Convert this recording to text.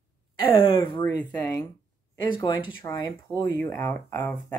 Everything is going to try and pull you out of that.